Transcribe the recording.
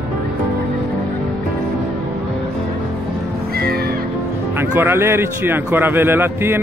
Ancora Lerici, ancora vele latine.